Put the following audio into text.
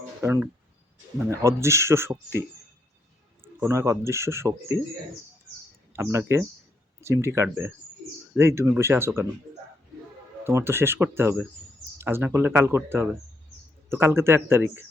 কারণ মানে অদৃশ্য শক্তি, কোনো এক অদৃশ্য শক্তি আপনাকে চিমটি কাটবে, এই তুমি বসে আছো কেন, তোমার তো শেষ করতে হবে, আজ না করলে কাল করতে হবে, তো কালকে তো 1 তারিখ।